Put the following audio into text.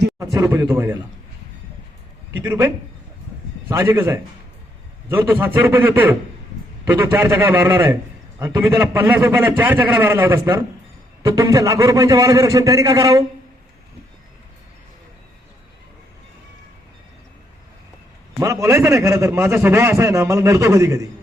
700 रुपये देतो महिन्याला. किती रुपये? साहजिकच आहे, जर तो 700 रुपये देतो तर तो चार चक्रा मारणार आहे आणि तुम्ही त्याला 50 रुपयाला चार चक्रा मारायला लावत असणार तर तुमच्या लाखो रुपयांच्या मालाचं रक्षण त्यांनी का करावं? मला बोलायचं नाही खरं तर, माझा स्वभाव असा आहे ना, मला नडतो कधी कधी.